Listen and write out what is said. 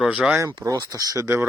Врожаєм просто шедевр.